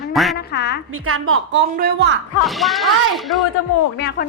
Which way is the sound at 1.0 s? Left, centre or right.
Right.